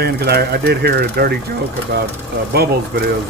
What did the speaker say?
Because I did hear a dirty joke about Bubbles, but it was